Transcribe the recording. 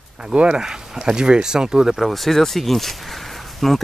Agora, a diversão toda pra vocês é o seguinte. Não tem.